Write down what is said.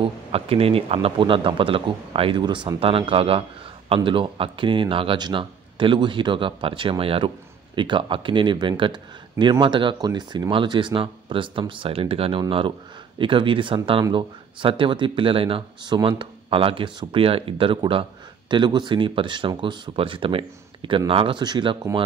అక్కినేని అన్నపూర్ణ దంపతులకు 5 సంతానం కాగా అందులో అక్కినేని నాగార్జున తెలుగు హీరోగా పరిచయమయ్యారు. ఇక అక్కినేని వెంకట్ నిర్మాతగా కొన్ని సినిమాలు చేసినా ప్రస్తుతం సైలెంట్గానే ఉన్నారు. ఇక వీరి సంతానంలో సత్యవతి పిల్లలైన సుమంత్ అలాగే సుప్రియ ఇద్దరు కూడా తెలుగు సినీ పరిశ్రమకు సుపరిచితమే. ఇక నాగసుశీల కుమార్.